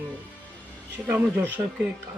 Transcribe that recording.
সেটা আমরা জজ সাহেবকে।